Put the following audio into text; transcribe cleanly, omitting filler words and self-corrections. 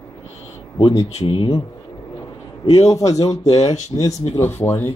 Bonitinho. E eu vou fazer um teste nesse microfone.